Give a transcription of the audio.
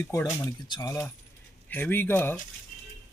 ఇది కూడా మనకి చాలా హెవీగా.